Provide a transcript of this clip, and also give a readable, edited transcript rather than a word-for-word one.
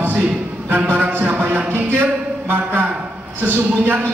Dan barang siapa yang kikir, maka sesungguhnya.